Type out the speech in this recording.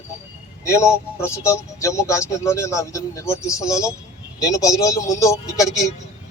నేను ప్రస్తుతం జమ్మూ కాశ్మీర్లోనే నా విధులు నిర్వర్తిస్తున్నాను. నేను 10 రోజుల ముందు ఇక్కడికి.